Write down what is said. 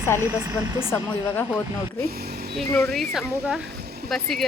ಸಾಲಿ ಬಸ್ ಬಂತು, ಸಮು ಇವಾಗ ಹೋದ್ ನೋಡ್ರಿ. ಈಗ ನೋಡ್ರಿ, ಸಮೂಗ ಬಸ್ಸಿಗೆ.